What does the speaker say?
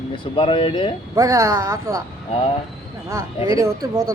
మీ Subbarao AD? బయట అట్లా. AD వస్తే పోతుంది.